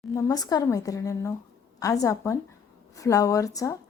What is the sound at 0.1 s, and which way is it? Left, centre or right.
A woman's voice, centre.